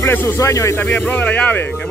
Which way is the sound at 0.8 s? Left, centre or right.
Centre.